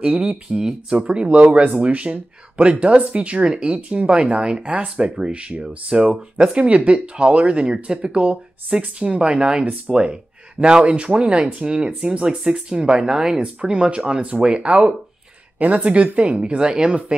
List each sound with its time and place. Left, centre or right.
0.0 s speech: right
0.6 s speech: centre
0.9 s speech: right